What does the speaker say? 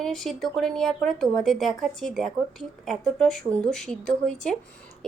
সিদ্ধ করে নেওয়ার পরে তোমাদের দেখাচ্ছি, দেখো ঠিক এতটা সুন্দর সিদ্ধ হয়েছে।